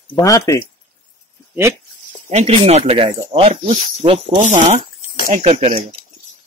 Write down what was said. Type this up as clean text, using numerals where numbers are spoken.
वहां पे एक एंकरिंग not लगाएगा और उस रोप को वहां एंकर करेगा।